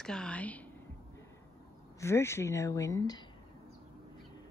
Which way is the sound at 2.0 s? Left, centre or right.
Centre.